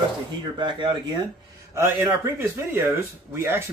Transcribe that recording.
Rusty heater back out again. In our previous videos, we actually